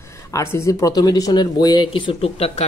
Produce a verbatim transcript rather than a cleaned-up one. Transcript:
আরসিসির প্রথম এডিশনের বইয়ে কিছু টুকটাক।